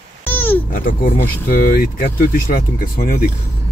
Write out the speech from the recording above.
Hát akkor most itt kettőt is látunk, ez hanyadik?